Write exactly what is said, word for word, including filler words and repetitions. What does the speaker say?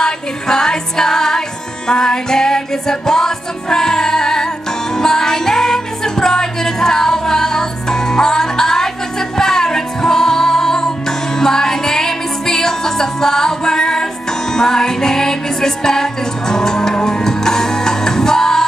In high skies. My name is a bosom friend. My name is embroidered towels on I got a parents' home. My name is fields of sunflowers. My name is respected home.